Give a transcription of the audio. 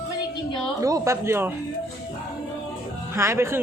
ไม่ได้กินเยอะ ดูแป๊บเดียว หายไปครึ่ง